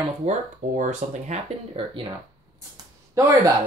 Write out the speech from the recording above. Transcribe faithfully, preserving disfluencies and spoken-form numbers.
With work or something happened or, you know, don't worry about it.